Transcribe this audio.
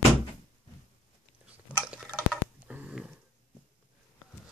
Look at the beard.